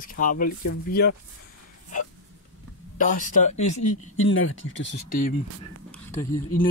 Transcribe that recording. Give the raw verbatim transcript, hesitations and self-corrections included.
Kabel hier. Das da ist inaktiv, das System. Da hier.